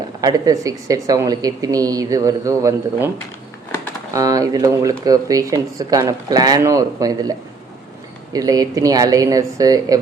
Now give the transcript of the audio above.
அடுத்த 6 செட்ஸ் அவங்களுக்கு எத்தனை இது வருதோ வந்துடும். இதில் உங்களுக்கு பேஷண்ட்ஸுக்கான பிளானும் இருக்கும். இதில் எத்தனை அலைனர்ஸு.